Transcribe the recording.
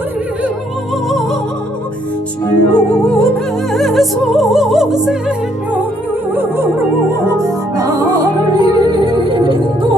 죽음에서 생명으로 나를.